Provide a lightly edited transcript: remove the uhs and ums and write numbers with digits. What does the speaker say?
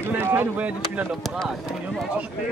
So eine Entscheidung, wo er die Spieler noch fragt.